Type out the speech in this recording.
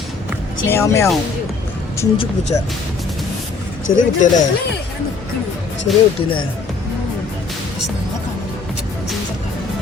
മ്യാവ് മ്യാവ്. ചിഞ്ചു പൂച്ച. ചെറിയ കുട്ടിയല്ലേ? ചെറിയ കുട്ടിയല്ലേ? പക്ഷെ നല്ല colour, ginger colour.